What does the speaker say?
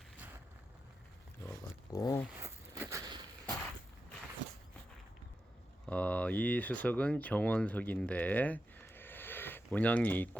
이와 같고, 이 수석은 정원석인데 문양이 있고.